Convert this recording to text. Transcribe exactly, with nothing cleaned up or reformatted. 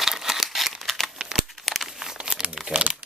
There we go.